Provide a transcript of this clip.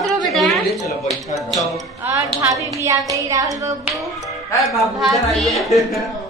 बेटा। चलो बैठा। चलो। और भाभी भी आ गई, राहुल बाबू। बाबू इधर आइए।